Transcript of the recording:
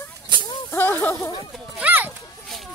Oh.